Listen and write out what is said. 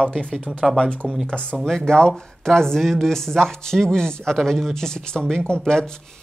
Tem feito um trabalho de comunicação legal, trazendo esses artigos através de notícias que estão bem completos.